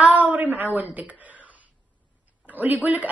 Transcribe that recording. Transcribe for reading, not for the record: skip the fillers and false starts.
تحاوري مع ولدك. واللي يقول لك.